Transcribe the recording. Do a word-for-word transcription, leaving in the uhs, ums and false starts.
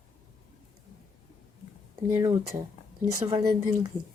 To nie luty. To nie są walentynki.